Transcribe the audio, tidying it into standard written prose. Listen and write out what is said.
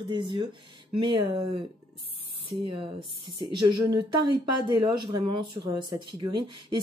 Des yeux, mais je ne taris pas d'éloges vraiment sur cette figurine. Et